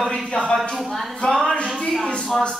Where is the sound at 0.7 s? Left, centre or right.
Centre.